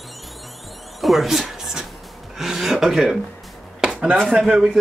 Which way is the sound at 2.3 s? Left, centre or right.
Centre.